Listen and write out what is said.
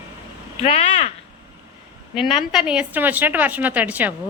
రా, నిన్నంతా నీ ఇష్టం వచ్చినట్టు వర్షంలో తడిచావు.